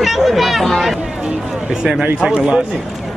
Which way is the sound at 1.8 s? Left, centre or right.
Right.